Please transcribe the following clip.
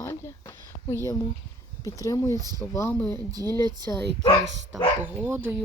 Моєму підтримують словами, діляться якимось там погодою.